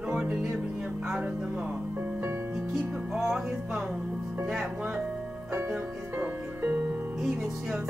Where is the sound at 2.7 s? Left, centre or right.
Centre.